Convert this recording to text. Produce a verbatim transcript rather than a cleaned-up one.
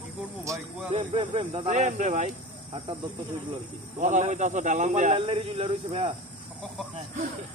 কি করবো ভাই? প্রেম প্রেম প্রেম দাদা, প্রেম রে ভাই। হাতটা দত্ত সেগুলো আর কি। কথা কইতাছো ডালান দিয়া। তোমার লাল্লারি জুল্লা রইছে ভাইয়া।